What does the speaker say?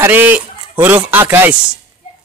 Cari huruf A, guys.